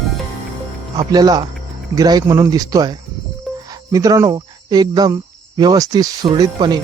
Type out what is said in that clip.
आपल्याला गिराईक म्हणून दिसतो आहे. मित्रांनो, एकदम व्यवस्थित सुरळीतपणे.